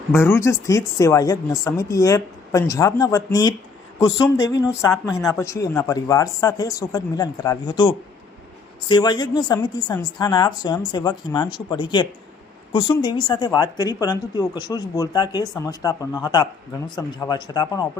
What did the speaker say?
ભરૂચ સ્થિત સેવા યજ્ઞ સમિતિએ પંજાબના વતની કુસુમ દેવીનું 7 મહિના પછી એમના પરિવાર સાથે સુખદ મિલન કરાવ્યું હતું. સેવાયજ્ઞ સમિતિ સંસ્થાના સ્વયંસેવક હિમાંશુ પરીખે કુસુમ દેવી સાથે વાત કરી, પરંતુ તેઓ કશું જ બોલતા કે સમજતા પણ ન હતા. ઘણું સમજાવવા છતાં પણ.